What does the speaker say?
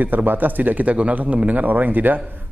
Terbatas, tidak kita gunakan untuk mendengar orang yang tidak.